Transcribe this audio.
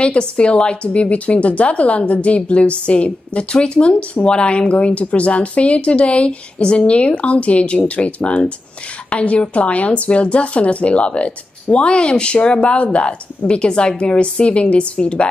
Make us feel like to be between the devil and the deep blue sea. The treatment, what I am going to present for you today, is a new anti-aging treatment, and your clients will definitely love it. Why I am sure about that? Because I've been receiving this feedback.